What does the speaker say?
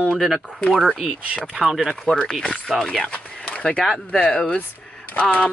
And a quarter each, a pound and a quarter each. So yeah, so I got those.